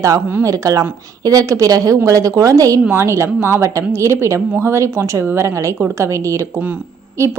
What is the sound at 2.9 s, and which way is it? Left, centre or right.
A woman's voice, right.